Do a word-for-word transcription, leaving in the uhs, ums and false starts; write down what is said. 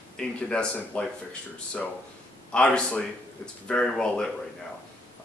incandescent light fixtures. So obviously it's very well lit right now.